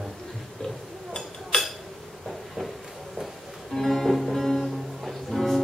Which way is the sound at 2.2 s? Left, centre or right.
Centre.